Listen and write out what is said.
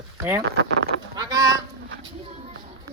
એમ. કાકા.